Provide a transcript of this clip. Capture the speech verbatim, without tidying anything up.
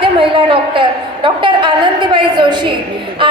महिला doctor doctor Anandibai Joshi.